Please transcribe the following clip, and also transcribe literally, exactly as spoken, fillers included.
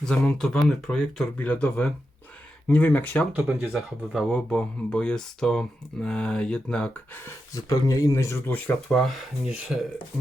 Zamontowany projektor biledowy. Nie wiem, jak się auto będzie zachowywało, bo, bo jest to e, jednak zupełnie inne źródło światła niż,